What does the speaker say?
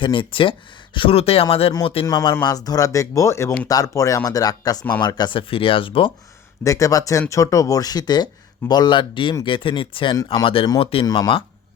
নিচ্ছে। শুরুতেই আমাদের মতিন মামার মাছ ধরা দেখব এবং তারপরে আমাদের আক্কাস মামার কাছে ফিরে আসব। দেখতে পাচ্ছেন ছোট বড়শিতে বল্লার ডিম গেঁথে নিচ্ছেন আমাদের মতিন মামা।